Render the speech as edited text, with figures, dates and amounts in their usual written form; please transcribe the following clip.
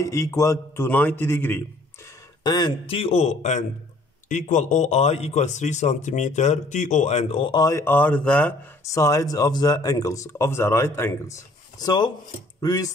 Equal to 90 degree and TO and equal OI equals 3 centimeter. TO and OI are the sides of the angles, of the right angles. So we will